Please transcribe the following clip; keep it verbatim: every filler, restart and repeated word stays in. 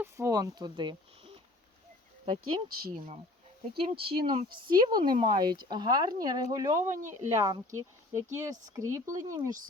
Сифон туди. Таким чином. Таким чином, всі вони мають гарні регульовані лямки, які скріплені між